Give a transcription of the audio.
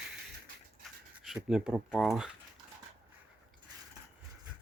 Щоб не пропала.